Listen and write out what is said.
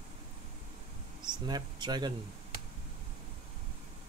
Snapdragon.